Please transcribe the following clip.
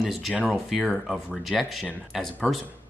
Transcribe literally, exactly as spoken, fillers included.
This general fear of rejection as a person.